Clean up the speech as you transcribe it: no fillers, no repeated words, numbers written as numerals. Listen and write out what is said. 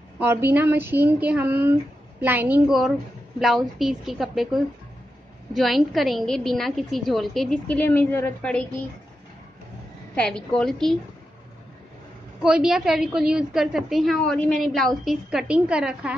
और बिना मशीन के हम लाइनिंग और ब्लाउज पीस के कपड़े को जॉइंट करेंगे बिना किसी झोल के, जिसके लिए हमें ज़रूरत पड़ेगी फेविकोल की। कोई भी आप फेविकोल यूज़ कर सकते हैं। और ये मैंने blouse piece cutting कर रखा।